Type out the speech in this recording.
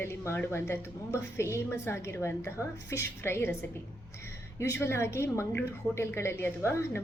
ಮಾಡುವಂಥ ತುಂಬ ಫೇಮಸ್ ಆಗಿರುವಂತಹ fish fry recipe. Usual ಆಗಿ ಮಂಗಳೂರು ಹೋಟೆಲ್ಗಳಲ್ಲಿ ಅಥವಾ ನಮ್ಮ